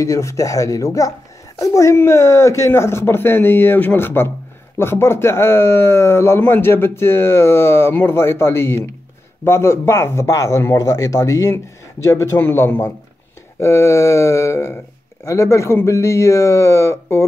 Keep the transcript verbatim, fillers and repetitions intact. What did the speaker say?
يديروا في التحاليل وكاع. المهم آه، كاين واحد الخبر ثاني. واش من الخبر؟ الخبر تاع آه، الألمان جابت آه، مرضى ايطاليين، بعض بعض بعض المرضى ايطاليين جابتهم الألمان. آه، على بالكم باللي.